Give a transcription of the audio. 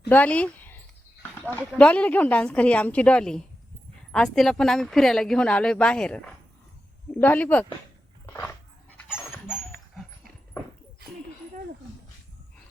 Dolly, डॉलीला घेऊन dance कर. ही आमची डॉली. आज तिला पण आम्ही फिरायला घेऊन आलोय बाहेर. डॉली बघ.